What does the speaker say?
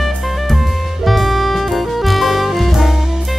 (no speech)